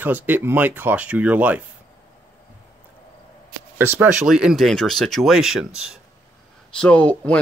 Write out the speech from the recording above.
Because it might cost you your life, especially in dangerous situations. So when